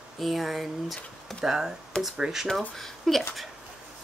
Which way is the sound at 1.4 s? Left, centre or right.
Centre.